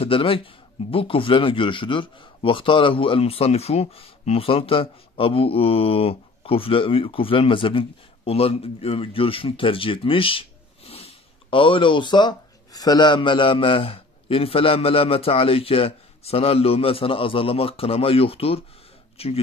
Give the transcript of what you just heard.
Şeddelemek bu kuflerin görüşüdür. Vaktarahu el musannifu, musannif de bu kuflerin mezhebinin onların görüşünü tercih etmiş. Öyle olsa fela melame, yani fela melamete aleyke, sana lövme, sana azarlama, kınama yoktur. Çünkü